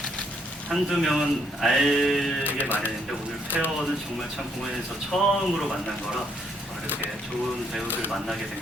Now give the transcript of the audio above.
한두 명은 알게 마련인데 오늘 페어는 정말 참 공연에서 처음으로 만난 거라 이렇게 좋은 배우들 만나게 된.